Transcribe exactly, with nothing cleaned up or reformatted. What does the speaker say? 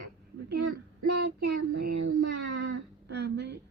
แม่จะไม่มา ตาไม่